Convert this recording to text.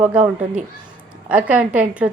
ఉంటుంది. అకౌంటెంట్లు.